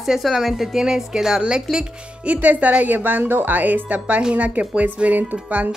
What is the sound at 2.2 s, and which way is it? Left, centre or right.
A woman's voice, right.